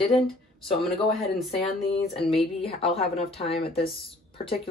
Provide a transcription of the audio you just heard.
Didn't. So I'm gonna go ahead and sand these, and maybe I'll have enough time at this particular